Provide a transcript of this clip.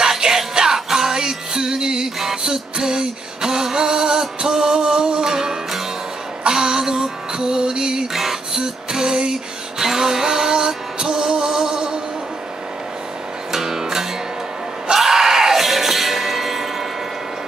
叫んだ。あいつに stay heart、あの子に stay heart。